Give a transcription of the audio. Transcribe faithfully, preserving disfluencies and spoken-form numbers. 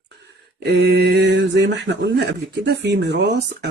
آه، زي ما إحنا قلنا قبل كده في ميراث.